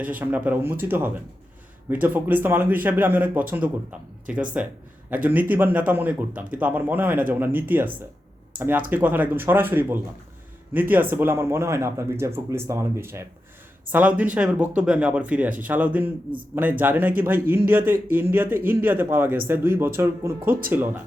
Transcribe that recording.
ইতিহাসের সামনে আপনারা উন্মোচিত হবেন। মির্জা ফখরুল ইসলাম আলমগীর সাহেবের আমি অনেক পছন্দ করতাম, ঠিক আছে, একজন নীতিবান নেতা মনে করতাম, কিন্তু আমার মনে হয় না যে ওনার নীতি আছে। আমি আজকে কথাটা একদম সরাসরি বললাম, নীতি আছে বলে আমার মনে হয় না আপনার মির্জা ফখরুল ইসলাম আলমগীর সাহেব। সালাউদ্দিন সাহেবের বক্তব্যে আমি আবার ফিরে আসি। সালাউদ্দিন মানে জানে নাকি ভাই ইন্ডিয়াতে ইন্ডিয়াতে ইন্ডিয়াতে পাওয়া গেছে, 2 বছর কোনো খোঁজ ছিল না।